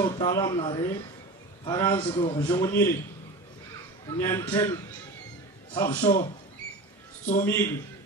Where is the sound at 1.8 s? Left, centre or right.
Centre.